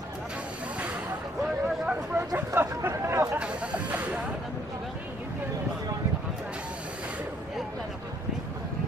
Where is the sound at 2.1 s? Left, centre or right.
Right.